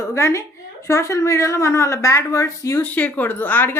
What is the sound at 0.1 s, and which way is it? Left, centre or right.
A woman's voice, left.